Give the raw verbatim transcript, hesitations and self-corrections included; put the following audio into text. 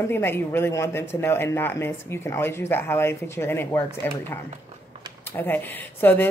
Something that you really want them to know and not miss, you can always use that highlighting feature and it works every time. Okay, so this